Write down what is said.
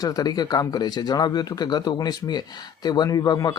તરીકે કામ કરે છે. જણાવ્યું હતું કે ગત 19મીએ તે વન વિભાગમાં.